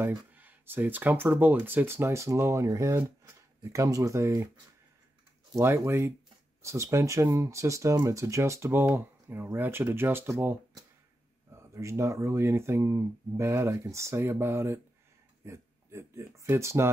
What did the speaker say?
I say it's comfortable. It sits nice and low on your head. It comes with a lightweight suspension system. It's adjustable, you know, ratchet adjustable. There's not really anything bad I can say about it. It fits nice.